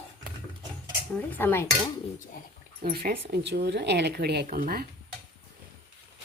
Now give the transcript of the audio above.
ನೋಡಿ, ಸಮ ಆಯ್ತು. ಏಲಕ್ಕಿ ಪುಡಿ ನೋಡಿ ಫ್ರೆಂಡ್ಸ್, ಒಂಚೂರು ಏಲಕ್ಕಿ ಹುಡಿ ಹಾಕೊಂಬ.